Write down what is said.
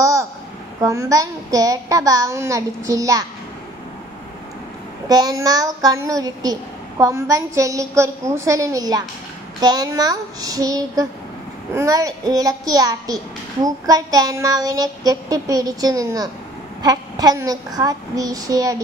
കൊമ്പൻ കേട്ട ഭാവം നടിച്ചില്ല. തേന്മാവ് കണ്ണുരുട്ടി. കൊമ്പൻ ചെല്ലിക്കൊരു കൂസലുമില്ല. തേന്മാവ് ശിഖരങ്ങൾ ഇളക്കിയാട്ടി. പൂക്കൾ തേന്മാവിനെ കെട്ടിപ്പിടിച്ചു നിന്നു. പെട്ടെന്ന് കാറ്റ് വീശിയടിച്ചു.